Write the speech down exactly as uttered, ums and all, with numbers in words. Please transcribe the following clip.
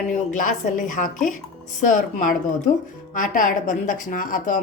ನೀವು ಗ್ಲಾಸಲ್ಲಿ ಹಾಕಿ ಸರ್ವ್ ಮಾಡ್ಬೋದು. ಆಟ ಆಡಿ ಬಂದ ತಕ್ಷಣ ಅಥವಾ.